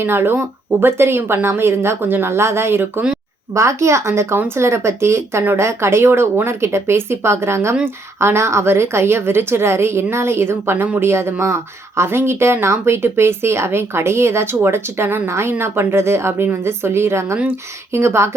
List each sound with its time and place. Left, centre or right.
0.0 s speech: right